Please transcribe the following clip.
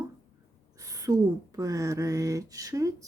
суперечить.